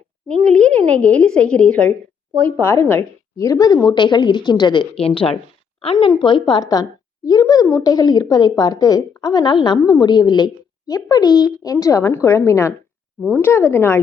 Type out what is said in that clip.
நீங்கள் ஏன் என்னை கேலி செய்கிறீர்கள்? போய் பாருங்கள், 20 மூட்டைகள் இருக்கின்றது என்றாள். அண்ணன் போய் பார்த்தான். 20 மூட்டைகள் இருப்பதை பார்த்து அவனால் நம்ப முடியவில்லை. எப்படி என்று அவன் குழம்பினான். மூன்றாவது நாள்.